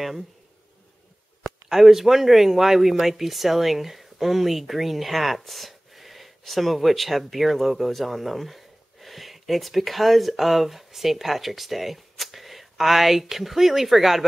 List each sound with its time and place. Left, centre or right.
1.7 s speech: centre